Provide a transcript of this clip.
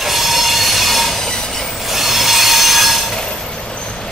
(no speech)